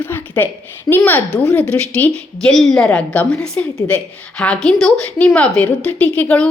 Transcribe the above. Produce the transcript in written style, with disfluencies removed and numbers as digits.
ಆಗಿದೆ. ನಿಮ್ಮ ದೂರದೃಷ್ಟಿ ಎಲ್ಲರ ಗಮನ ಸೆಳೆದಿದೆ. ಹಾಗೆಂದು ನಿಮ್ಮ ವಿರುದ್ಧ ಟೀಕೆಗಳು.